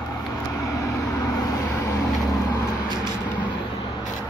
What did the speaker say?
(no speech)